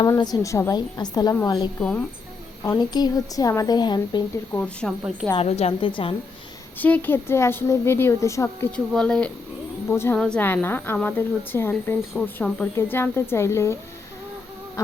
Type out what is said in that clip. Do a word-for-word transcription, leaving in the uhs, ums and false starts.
কেমন আছেন সবাই? আসসালামু আলাইকুম। অনেকেই হচ্ছে আমাদের হ্যান্ড পেইন্টের কোর্স সম্পর্কে আরও জানতে চান। সেই ক্ষেত্রে আসলে ভিডিওতে সব কিছু বলে বোঝানো যায় না। আমাদের হচ্ছে hand paint course সম্পর্কে জানতে চাইলে।